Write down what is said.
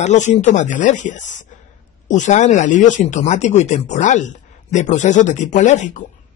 Los síntomas de alergias, usada en el alivio sintomático y temporal de procesos de tipo alérgico.